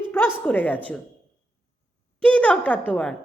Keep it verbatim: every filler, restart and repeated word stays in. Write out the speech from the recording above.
Cross করে গেছো, কী দরকার তোমার?